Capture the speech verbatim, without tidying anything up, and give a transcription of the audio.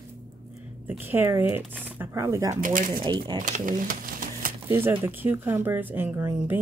The carrots. I probably got more than eight actually. These are the cucumbers and green beans.